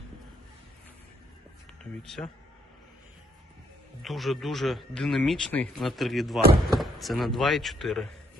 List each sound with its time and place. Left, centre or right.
2.0 s speech: centre
4.0 s speech: centre